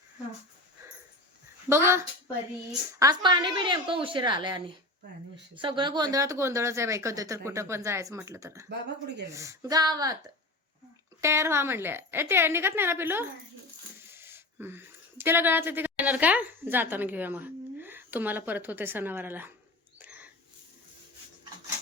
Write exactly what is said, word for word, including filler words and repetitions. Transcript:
बघ. परी. आज पाणी बी नेमकं उशीर आलंय आणि सगळं गोंधळात गोंधळच आहे बाई. कधी तर कुठं पण जायचं म्हटलं तर. बाबा कुठे गेले? गावात. तयार व्हा म्हणले. ए, ते निघत नाही ना पिलू? हम्म. तिला गळ्यातले ते येणार का? जाताना घेऊया मग. तुम्हाला परत होते सणावाराला.